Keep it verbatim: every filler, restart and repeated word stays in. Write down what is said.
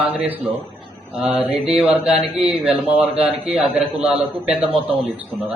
కాంగ్రెస్లో ఆ, రెడ్డి వర్గానికి, వెలమ వర్గానికి, అగ్రకులాలకు పెద్ద మొత్తంలో ఇచ్చుకున్నారు.